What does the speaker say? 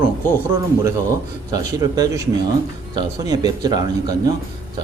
놓고 흐르는 물에서 자, 씨를 빼주시면 자, 손이 맵질 않으니까요. 자,